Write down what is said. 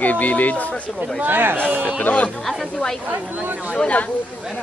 Village. Ito naman. Asan si wifey? Wala.